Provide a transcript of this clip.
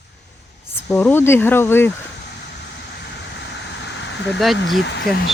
Споруд ігрових. Видать, дітки.